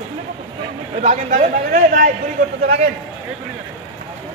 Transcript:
বাগেন বাগেন বাগেন, ভাই গুলি করতেছে, বাগেন।